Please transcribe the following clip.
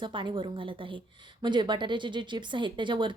पाणी वरून घालत आहे. म्हणजे बटाट्याचे जे चिप्स आहेत त्याच्यावर.